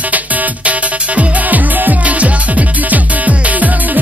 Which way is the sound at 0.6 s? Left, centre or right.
Right.